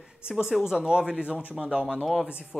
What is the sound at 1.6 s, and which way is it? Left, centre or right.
Speech, centre.